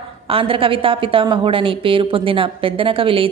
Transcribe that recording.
ఆంధ్ర కవితా పితామహుడని పేరు పొందిన పెద్దన కవి.